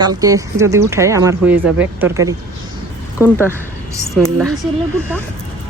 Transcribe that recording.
কালকে যদি উঠাই আমার হয়ে যাবে এক তরকারি। কোনটা? বিসমিল্লাহ। লেবুটা।